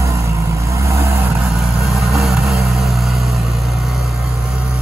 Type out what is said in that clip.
(no speech)